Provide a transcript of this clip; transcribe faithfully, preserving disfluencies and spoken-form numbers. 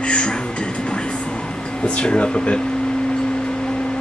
Shrouded by fog. Let's turn it up a bit.